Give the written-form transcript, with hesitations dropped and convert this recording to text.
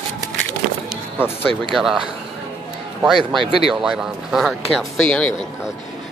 Let's see, we got a... Why is my video light on? I can't see anything.